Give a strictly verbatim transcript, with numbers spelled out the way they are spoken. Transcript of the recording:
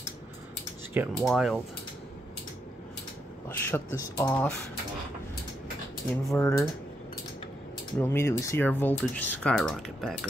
It's getting wild. I'll shut this off, the inverter. You'll immediately see our voltage skyrocket back up.